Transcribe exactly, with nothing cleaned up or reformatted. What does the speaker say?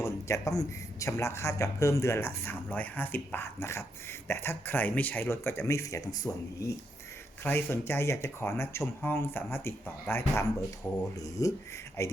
นต์จะต้องชำระค่าจอดเพิ่มเดือนละ สามร้อยห้าสิบ บาทนะครับ แต่ถ้าใครไม่ใช้รถก็จะไม่เสียตรงส่วนนี้ ใครสนใจอยากจะขอนัดชมห้องสามารถติดต่อได้ตามเบอร์โทรหรือ ไอ ดี.